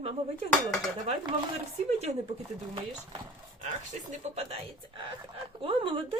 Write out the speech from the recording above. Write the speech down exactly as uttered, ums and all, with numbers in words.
Мама витягнула вже. Давай, бо мама зараз всі витягне, поки ти думаєш. Ах, щось не попадається. Ах, ах. О, молодець.